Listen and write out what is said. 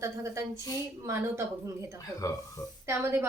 तथागतांची मानवता बघून घेत आहोत. हो हो त्यामध्ये.